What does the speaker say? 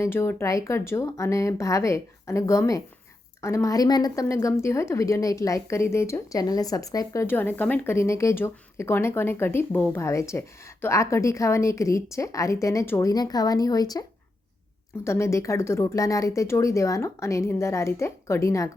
જો ટ્રાય કરજો અને ભાવે અને ગમે અને મારી મહેનત તમને ગમતી હોય તો વિડીયોને એક લાઇક કરી દેજો, ચેનલને સબસ્ક્રાઈબ કરજો અને કમેન્ટ કરીને કહેજો કે કોને કોને કઢી બહુ ભાવે છે. તો આ કઢી ખાવાની એક રીત છે, આ રીતે એને ચોળીને ખાવાની હોય છે. હું તમને દેખાડું તો રોટલાને આ રીતે ચોળી દેવાનો અને એની અંદર આ રીતે કઢી નાખવાની.